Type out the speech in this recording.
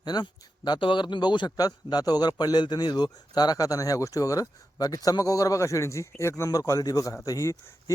है ना. दातं वगैरे तुम्ही बघू शकतात, दातं वगैरे पडलेले ते नाही भाऊ, चारा खाताना ह्या गोष्टी वगैरे. बाकी चमक वगैरे बघा शेळींची, एक नंबर क्वालिटी बघा. आता ही.